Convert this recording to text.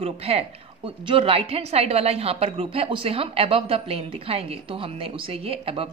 Group है, जो right hand side वाला यहाँ पर ग्रुप है उसे हम above the plane दिखाएंगे, तो हमने उसे ये अबव।